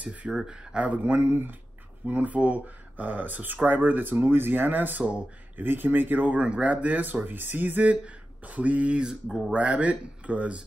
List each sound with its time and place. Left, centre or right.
0.0 s speech: right
0.5 s speech: centre
0.7 s speech: right
1.1 s speech: right
2.0 s speech: right
6.4 s speech: right